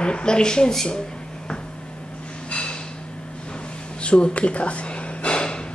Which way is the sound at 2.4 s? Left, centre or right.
Left.